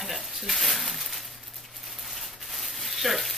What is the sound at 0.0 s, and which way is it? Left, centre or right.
Sizzle, centre.